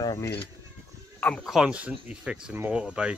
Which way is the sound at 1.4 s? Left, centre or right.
Centre.